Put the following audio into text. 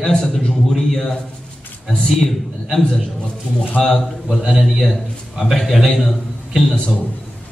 رئاسة الجمهورية أسير الأمزجة والطموحات والأنانيات، وعم بحكي علينا كلنا سوا.